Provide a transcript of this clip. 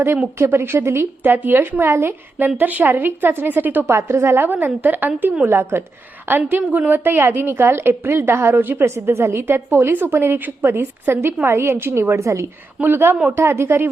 मुख्य परीक्षा दिली, त्यात यश मिळाले. नंतर शारीरिक चाचणीसाठी तो पात्र झाला व नंतर अंतिम मुलाखत. अंतिम गुणवत्ता यादी निकाल एप्रिल 10 रोजी प्रसिद्ध झाली. त्यात पोलीस उपनिरीक्षकपदी संदीप माळी यांची निवड झाली. मुलगा मोठा अधिकारी.